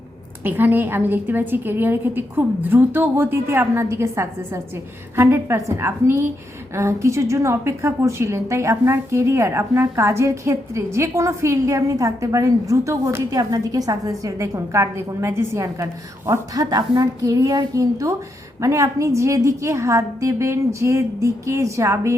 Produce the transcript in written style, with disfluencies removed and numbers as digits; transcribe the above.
এখানে আমি দেখতে পাচ্ছি কেরিয়ারের ক্ষেত্রে খুব দ্রুত গতিতে আপনার দিকে সাকসেস আসছে, 100%। আপনি কিছুর জন্য অপেক্ষা করছিলেন, তাই আপনার কেরিয়ার, আপনার কাজের ক্ষেত্রে যে কোনো ফিল্ডে আপনি থাকতে পারেন, দ্রুত গতিতে আপনার দিকে সাকসেস। দেখুন কার্ড, দেখুন ম্যাজিশিয়ান কার্ড, অর্থাৎ আপনার কেরিয়ার কিন্তু মানে আপনি যেদিকে হাত দেবেন, যে দিকে যাবেন।